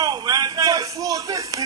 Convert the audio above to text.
On, man. First rule of this.